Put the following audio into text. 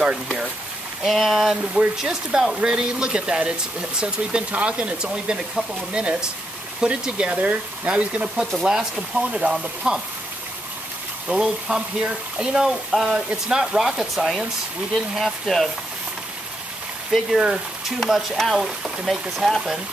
Garden here. And we're just about ready. Look at that. It's since we've been talking, it's only been a couple of minutes. Put it together. Now he's going to put the last component on, the pump. The little pump here. And you know, it's not rocket science. We didn't have to figure too much out to make this happen.